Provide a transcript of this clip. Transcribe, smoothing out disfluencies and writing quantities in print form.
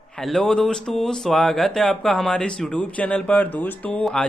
Hello दोस्तों, स्वागत है आपका हमारे इस यूट्यूब चैनल पर। दोस्तों आज